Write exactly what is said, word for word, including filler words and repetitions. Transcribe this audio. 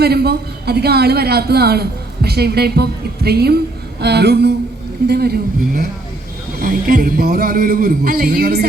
വരുമ്പോൾ അധികം ആള് വരാത്തതാണ്. പക്ഷെ ഇവിടെ ഇപ്പോൾ ഇത്രയും ആ, ആര് പറഞ്ഞു? എന്താ വരൂ? പിന്നെ ആ, എനിക്കറിയില്ല. പെരുമ്പാവൂർ ആലുവയിലൊക്കെ വരും. അല്ല, ഈ ഒരു.